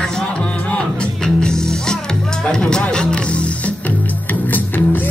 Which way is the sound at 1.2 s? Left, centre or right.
Centre.